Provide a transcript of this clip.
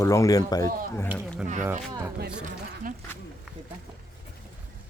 ร้องเรียนไปนะครับมันก็มาตรวจสอบ